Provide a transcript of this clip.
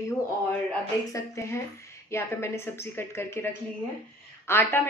हूँ और आप देख सकते हैं यहाँ पे मैंने सब्जी कट करके रख ली है। आटा।